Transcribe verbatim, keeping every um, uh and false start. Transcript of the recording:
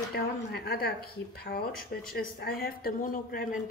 Down my other key pouch, which is, I have the monogram and